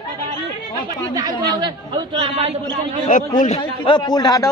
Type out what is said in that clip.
ए पुल ढाडा।